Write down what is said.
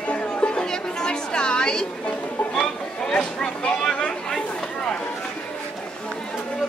You have a nice day. 1, 4 for a fiver, 8 for 8.